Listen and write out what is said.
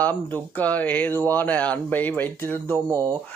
துக்க ஹேதுவான அன்பை வைத்திருந்தோமோ.